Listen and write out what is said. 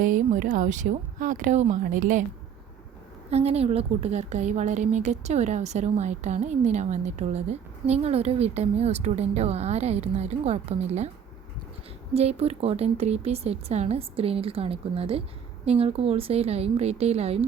ഒരു ആവശ്യവും ആഗ്രഹവുമാണല്ലേ? അങ്ങനെയുള്ള കൂട്ടുകാർക്കായി വളരെ മികച്ച ഒരു അവസരവുമായിട്ടാണ് ഇന്ന് ഞാൻ വന്നിട്ടുള്ളത്. നിങ്ങളൊരു വീട്ടമ്മയോ സ്റ്റുഡൻറ്റോ ആരായിരുന്നാലും കുഴപ്പമില്ല. ജയ്പൂർ cotton 3 piece sets ആണ് സ്ക്രീനിൽ കാണിക്കുന്നത്. നിങ്ങൾക്ക് ഹോൾസെയിലായും റീറ്റെയിലായും.